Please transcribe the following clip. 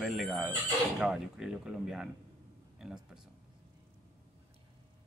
El legado del caballo criollo colombiano en las personas.